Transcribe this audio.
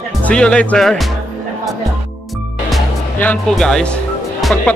See you later. Yan po guys.